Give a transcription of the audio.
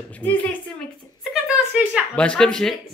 Düzleştirmek için. Sıkıntı alışveriş yapmadım. Başka bir şey.